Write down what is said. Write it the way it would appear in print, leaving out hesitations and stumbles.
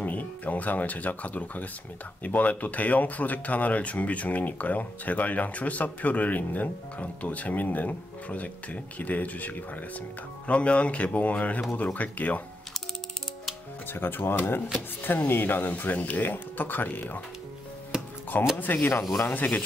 영상을 제작하도록 하겠습니다. 이번에 또 대형 프로젝트 하나를 준비 중이니까요. 제갈량 출사표를 잇는 그런 또 재밌는 프로젝트 기대해 주시기 바라겠습니다. 그러면 개봉을 해보도록 할게요. 제가 좋아하는 스탠리라는 브랜드의 커터칼이에요. 검은색이랑 노란색의